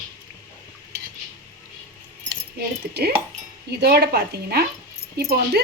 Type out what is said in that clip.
எடுத்துட்டு இதோட பார்த்தீங்கன்னா இப்போ வந்து